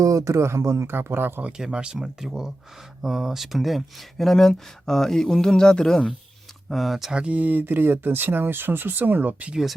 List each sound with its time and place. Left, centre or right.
0.0 s speech: right
1.5 s speech: centre